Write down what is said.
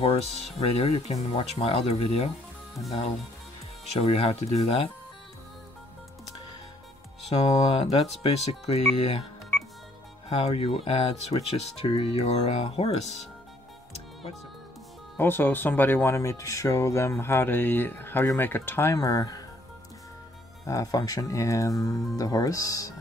Horus radio, you can watch my other video and I'll show you how to do that. So that's basically how you add switches to your Horus. Also, somebody wanted me to show them how you make a timer function in the Horus.